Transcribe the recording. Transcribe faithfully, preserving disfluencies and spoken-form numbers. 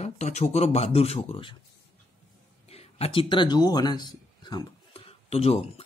તો આ છોકરો બહાદુર છોકરો છે. આ ચિત્ર જુઓ અને સાંભળો. તો જુઓ.